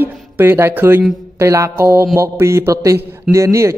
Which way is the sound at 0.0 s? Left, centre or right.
Right.